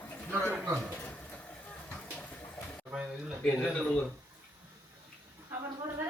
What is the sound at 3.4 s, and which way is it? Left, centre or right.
Speech, centre.